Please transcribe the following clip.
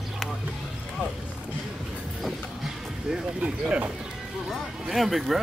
Yeah. Damn, big bro.